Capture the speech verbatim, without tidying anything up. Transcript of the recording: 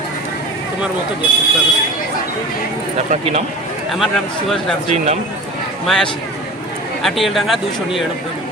তোমার মতো ব্যবস্থা। আপনার কি নাম? আমার নাম সুভাষ রাম। স্ত্রীর নাম? মায়াসী, আটিয়ালডাঙ্গা দুশো নিরানব্বই।